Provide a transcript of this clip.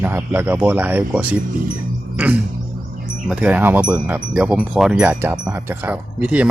นะครับ แล้วก็บ่หลายกว่า 10 ปี มาเทื่อให้เฮามาเบิ่งครับ เดี๋ยวผมขออนุญาตจับนะครับ จะครับ วิธี